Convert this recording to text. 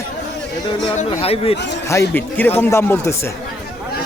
এটা হলো আপনার হাইব্রিড। হাইব্রিড। কিরকম দাম বলতেছে?